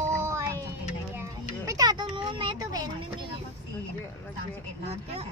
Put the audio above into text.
ย ไปจอดตรงนู้นไหมตู้เบนไม่มี รถเยอะรถเยอะ รถเยอะ.